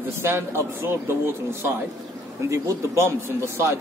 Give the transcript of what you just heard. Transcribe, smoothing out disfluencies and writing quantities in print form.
The sand absorb the water inside, and they put the pumps on the side.